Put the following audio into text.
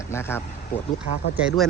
นะครับโปรดลูกค้าเข้าใจด้วย